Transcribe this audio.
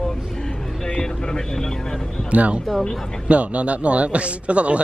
No. Dumb. No, no, not, no. That's not the.